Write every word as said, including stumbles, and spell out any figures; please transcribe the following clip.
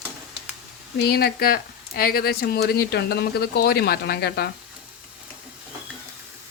മീനൊക്കെ ഏകദേശം മുരിഞ്ഞിട്ടുണ്ട്. നമുക്കിത് കോരി മാറ്റണം കേട്ടോ.